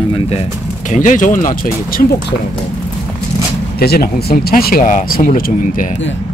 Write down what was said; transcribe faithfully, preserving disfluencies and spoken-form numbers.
건데 굉장히 좋은 난초, 이게 천복소라고 대전에 홍성찬 씨가 선물로 준 건데. 네.